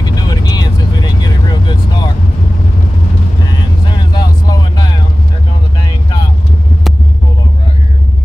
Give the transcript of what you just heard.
We could do it again since we didn't get a real good start. And as soon as I was slowing down, there comes a dang cop. Pulled over right here.